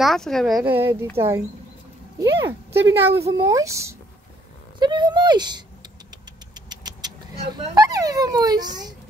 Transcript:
Later hebben, hè, die tuin. Ja, wat heb je nou weer voor moois? Wat heb je voor moois? Wat heb je voor moois?